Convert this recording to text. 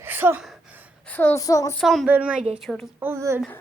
Son bölüme geçiyoruz. O bölüm.